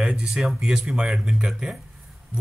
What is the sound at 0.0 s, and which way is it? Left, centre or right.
Speech, centre.